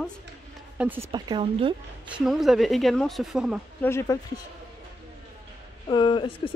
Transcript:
26 par 42. Sinon, vous avez également ce format. Là, j'ai pas le prix. Est-ce que c'est